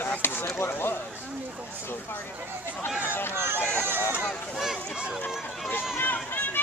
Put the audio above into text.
Say what it was. So that was after the play, so.